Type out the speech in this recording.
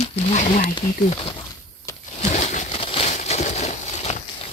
เป็นวายวายนี่คือ